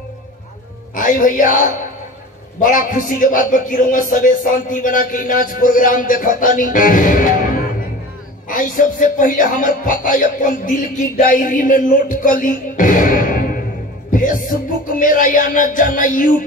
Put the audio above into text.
आई भैया, बड़ा खुशी के बात पर किरौआ सबे शांति बना के नाच प्रोग्राम देखतानी। आई सबसे पहले हमर पता अपन दिल की डायरी में नोट कर ली। फेसबुक मेरा आना जाना।